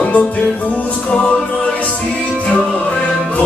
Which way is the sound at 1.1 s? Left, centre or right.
Centre.